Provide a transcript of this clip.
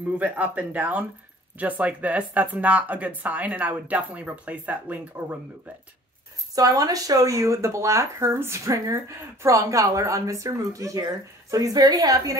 Move it up and down just like this. That's not a good sign, and I would definitely replace that link or remove it. So I want to show you the black Herm Sprenger prong collar on Mr. Mookie here. So he's very happy and